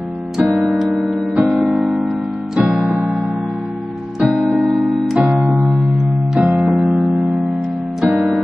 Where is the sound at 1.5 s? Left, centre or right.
Centre.